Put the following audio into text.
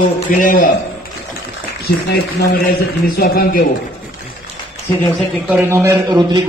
Билела, 16 номер е за Томислав Ангелов, 72 номер Родриго.